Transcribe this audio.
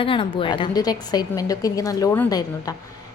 കാണാൻ പോവാ. അതിന്റെ ഒരു എക്സൈറ്റ്മെൻറ്റൊക്കെ എനിക്ക് നല്ലോണം ഉണ്ടായിരുന്നു കേട്ടോ.